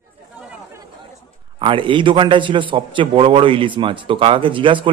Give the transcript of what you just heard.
আর এই দোকানটায় ছিল সবচেয়ে বড় বড় ইলিশ মাছ। তো কাকাকে জিজ্ঞাসা।